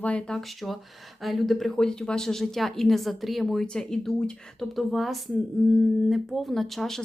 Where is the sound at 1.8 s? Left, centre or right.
Centre.